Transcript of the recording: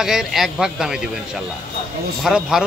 ভাগের এক ভাগ দামে দিব ইনশাল্লাহ। ভারত।